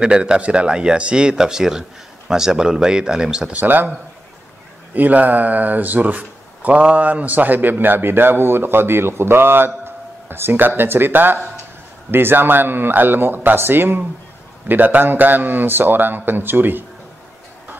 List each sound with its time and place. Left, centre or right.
0.0 s speech: centre
3.5 s speech: right
4.9 s speech: right